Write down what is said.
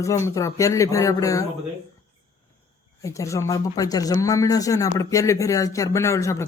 જો મિત્રો, આ પહેલી ફેરી આપણે અત્યારે જો મારા પપ્પા અત્યારે જમવા મીણ્યા છે ને આપણે પહેલી ફેરી અત્યારે બનાવેલું છે આપણે.